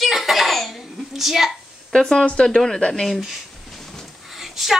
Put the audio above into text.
Stupid. That's not a stud donut, that name.